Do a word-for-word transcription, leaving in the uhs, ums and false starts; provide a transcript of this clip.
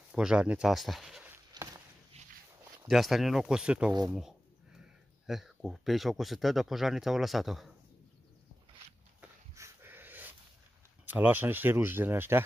Pojarnița asta. De asta nu o cosut-o omul. Eh, cu pe aici o cosută, dar pojarnița au lăsat-o. A luat și niște ruji din ăștia.